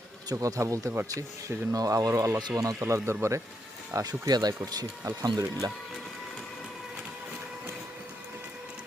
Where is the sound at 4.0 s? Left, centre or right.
Right.